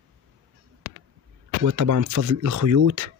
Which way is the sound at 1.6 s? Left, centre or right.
Right.